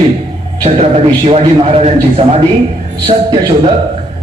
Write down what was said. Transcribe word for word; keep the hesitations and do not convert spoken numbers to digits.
छत्रपती शिवाजी महाराजांची समाधी, सत्यशोधक.